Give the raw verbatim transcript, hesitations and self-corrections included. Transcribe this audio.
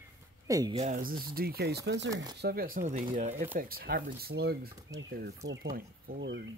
Hey guys, this is D K Spencer. So I've got some of the uh, F X Hybrid Slugs. I think they're four point four.